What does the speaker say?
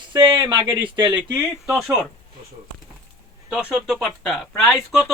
Same আগের স্টাইলে কি তসর, তসর দোপাট্টা। প্রাইস কত?